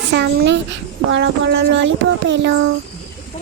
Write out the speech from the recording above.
সামনে বড় বড় ললিপপ এলো।